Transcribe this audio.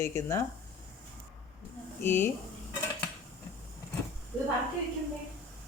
ഈ ഇത്.